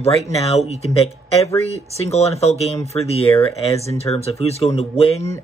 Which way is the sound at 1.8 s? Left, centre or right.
Left.